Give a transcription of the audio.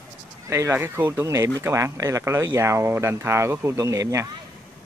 Đây là cái khu tưởng niệm nha các bạn. Đây là cái lối vào đền thờ của khu tưởng niệm nha.